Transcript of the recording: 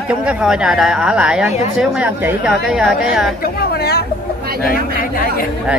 Chúng cái phôi nè, để ở lại chút xíu mấy anh chỉ cho cái. Chúng luôn rồi nè. Đây.